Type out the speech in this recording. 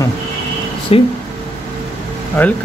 See, I'll.